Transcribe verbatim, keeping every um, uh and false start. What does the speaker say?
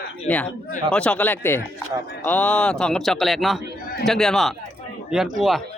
เนี่ยเขาช็อกโกแลตเตะ ครับ อ๋อทองกับช็อกโกแลตเนาะจักเดือนพ่อ เดือนกว่า